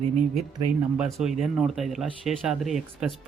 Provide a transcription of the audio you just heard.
With train numbers. ಇದೇನು ನೋಡ್ತಾ ಇದ್ದಿಲ್ಲ, ಶೇಷಾದ್ರಿ ಎಕ್ಸ್ಪ್ರೆಸ್.